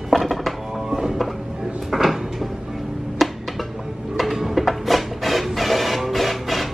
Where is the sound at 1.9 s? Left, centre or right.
Centre.